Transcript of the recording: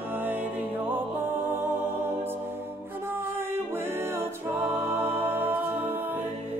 Your bones, and I will try.